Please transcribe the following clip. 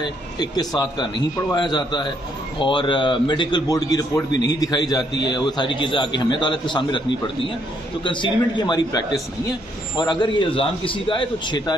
है, 21/7 का नहीं पढ़वाया जाता है और मेडिकल बोर्ड की रिपोर्ट भी नहीं दिखाई जाती है। वो सारी चीज़ें आके हमें अदालत के सामने रखनी पड़ती हैं। तो कंसीलमेंट की हमारी प्रैक्टिस नहीं है और अगर ये इल्ज़ाम किसी का है तो 6 तारीख।